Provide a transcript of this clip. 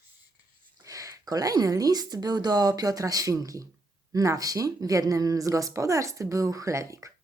Kolejny list był do Piotra Świnki. Na wsi, w jednym z gospodarstw był chlewik.